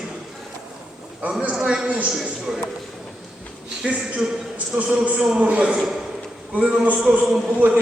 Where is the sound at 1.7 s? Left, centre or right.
Right.